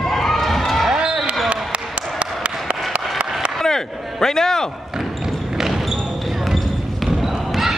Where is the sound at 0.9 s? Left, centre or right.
Right.